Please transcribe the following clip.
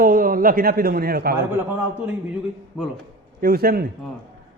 લખીને આપી દો મને હેડો કાગળ. મારે કોઈ લખવાનું આવતું નહીં, બીજું કંઈ બોલો. એવું છે એમ ને? હા.